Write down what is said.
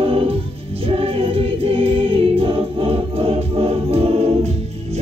Try everything. Oh, oh, oh, oh, oh.